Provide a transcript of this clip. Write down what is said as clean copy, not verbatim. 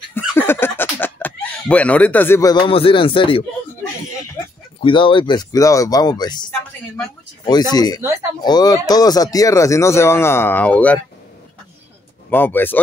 Bueno, ahorita sí, pues vamos a ir en serio. Cuidado hoy, pues, cuidado, vamos pues. Estamos en el mar, muchachos. Hoy sí. No estamos en tierra. Oh, todos a tierra, si no se van a ahogar. Vamos pues.